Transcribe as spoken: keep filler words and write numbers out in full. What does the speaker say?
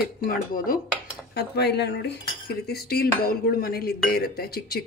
ಮಾಡ್ಬೋದು. ಅಥವಾ ಇಲ್ಲ ನೋಡಿ, ಈ ರೀತಿ ಸ್ಟೀಲ್ ಬೌಲ್ಗಳು ಮನೇಲಿ ಇದ್ದೇ ಇರುತ್ತೆ ಚಿಕ್ಕ ಚಿಕ್ಕ.